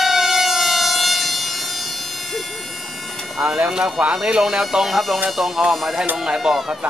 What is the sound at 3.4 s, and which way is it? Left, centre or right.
Speech, right.